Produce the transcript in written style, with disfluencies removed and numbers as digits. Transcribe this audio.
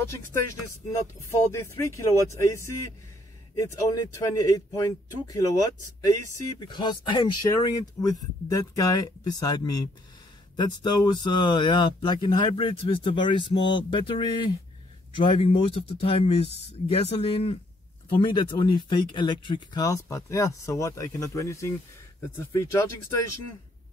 Charging station is not 43 kilowatts AC, it's only 28.2 kilowatts AC because I'm sharing it with that guy beside me. That's those plug-in hybrids with the very small battery, driving most of the time with gasoline. For me, that's only fake electric cars, but yeah, so what, I cannot do anything. That's a free charging station.